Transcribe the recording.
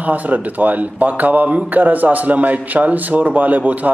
አስረድተዋል። በአካባቢው ቀረጻ ስለማይቻል ሰወር ባለ ቦታ።